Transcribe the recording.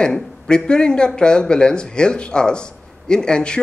And preparing the trial balance helps us in ensuring